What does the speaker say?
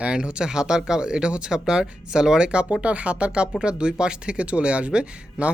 And হচ্ছে হাতার এটা হচ্ছে আপনার সালোয়ারের কাপড়, আর হাতার কাপড়টা দুই পাশ থেকে চলে আসবে। না।